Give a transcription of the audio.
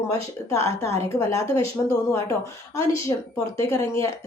താരയ്ക്ക് വല്ലാത്ത വിഷമം തോന്നുക കേട്ടോ. അതിനുശേഷം പുറത്തേക്ക് ഇറങ്ങിയ.